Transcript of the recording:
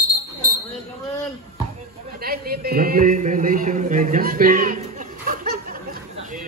Traveling violation by Jasper.